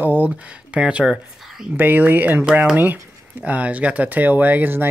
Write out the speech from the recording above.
Old. Parents are Bailey and Brownie. He's got that tail wagging.